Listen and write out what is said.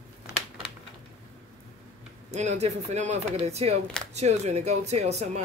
Ain't no different for them motherfucker to tell children to go tell somebody.